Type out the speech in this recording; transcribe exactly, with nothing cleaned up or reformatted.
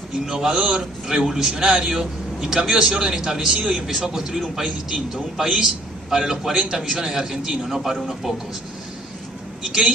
Innovador, revolucionario, y cambió ese orden establecido y empezó a construir un país distinto, un país para los cuarenta millones de argentinos, no para unos pocos. ¿Y qué